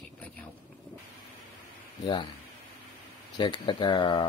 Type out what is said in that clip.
Banyak. Ya, jagat.